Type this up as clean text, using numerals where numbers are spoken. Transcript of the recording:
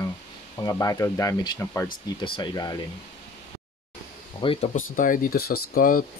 Mga battle damage na parts dito sa ilalim. Okay, tapos na tayo dito sa sculpt.